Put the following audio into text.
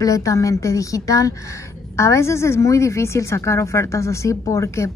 Completamente digital. A veces es muy difícil sacar ofertas así porque